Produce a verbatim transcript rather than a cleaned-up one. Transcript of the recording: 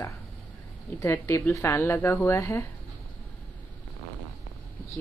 इधर table fan लगा हुआ है।